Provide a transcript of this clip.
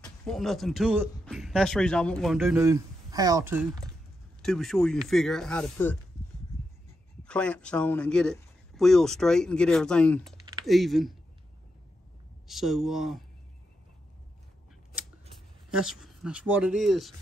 Want nothing to it. That's the reason I won't want to do no how to be sure you can figure out how to put clamps on and get it wheel straight and get everything even. So that's what it is.